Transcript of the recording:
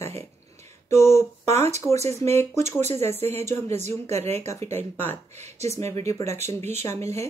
है। तो 5 कोर्सेज में कुछ कोर्सेज ऐसे हैं जो हम रिज्यूम कर रहे हैं काफ़ी टाइम बाद, जिसमें वीडियो प्रोडक्शन भी शामिल है।